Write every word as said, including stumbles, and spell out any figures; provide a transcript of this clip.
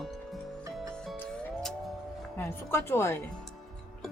네, 쑥갓 좋아해.